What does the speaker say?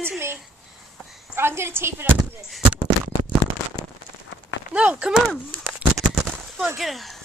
To me. I'm gonna tape it up to this. No, come on. Come on, get it.